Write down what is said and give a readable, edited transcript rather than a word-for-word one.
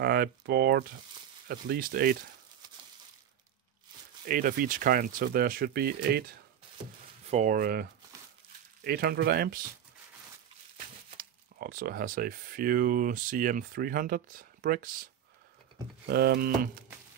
I bought at least eight of each kind, so there should be 8 for 800 amps. Also has a few CM300 bricks.